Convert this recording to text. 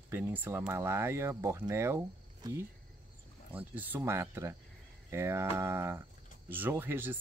Península Malaia, Bornéu e Sumatra. É a